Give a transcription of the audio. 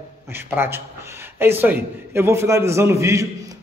Mais prático. É isso aí. Eu vou finalizando o vídeo.